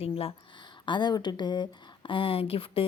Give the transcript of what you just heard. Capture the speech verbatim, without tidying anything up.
சரிங்களா? அதை விட்டுட்டு கிஃப்ட்டு.